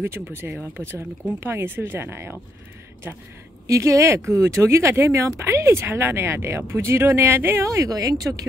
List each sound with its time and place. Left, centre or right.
0.0 s speech: right
3.6 s speech: right